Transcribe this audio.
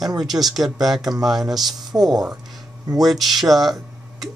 And we just get back a minus 4, which